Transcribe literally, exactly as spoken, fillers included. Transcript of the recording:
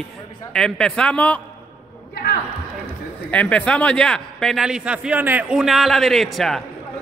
Empezamos. Empezamos ya. Penalizaciones, una a la derecha.